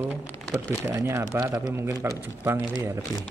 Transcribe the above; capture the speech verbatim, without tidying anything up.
Perbedaannya apa, tapi mungkin kalau Jepang itu ya lebih.